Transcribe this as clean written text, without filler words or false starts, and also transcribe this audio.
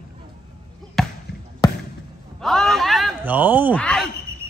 Đủ.